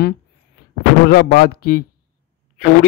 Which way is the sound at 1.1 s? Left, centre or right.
Left.